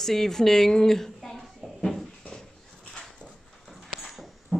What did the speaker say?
Evening. Thank you.